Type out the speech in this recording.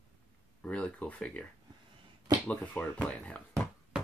Really cool figure. Looking forward to playing him.